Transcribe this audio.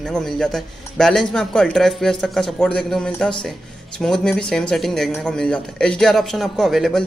को मिल जाता है। बैलेंस में आपको अल्ट्रा FPS तक का सपोर्ट देखने को मिलता है, उससे स्मूथ में भी सेम सेटिंग देखने को मिल जाता है। HDR option आपको अवेलेबल।